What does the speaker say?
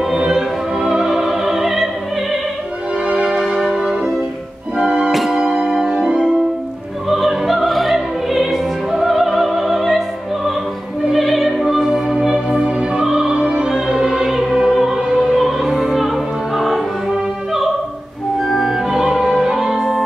(no speech)